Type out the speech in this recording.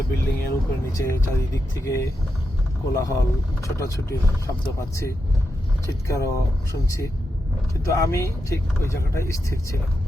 Building এর উপরে নিচে চারিদিক থেকে কোলাহল, ছোটাছুটির শব্দ পাচ্ছি, চিৎকারও শুনছি, কিন্তু আমি ঠিক ওই জায়গাটায় স্থির ছিলাম।